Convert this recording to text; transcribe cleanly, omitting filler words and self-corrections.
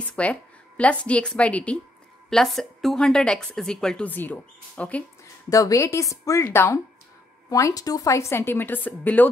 Square plus dx by dt plus 200x is equal to 0. Okay. The weight is pulled down 0.25 centimeters below.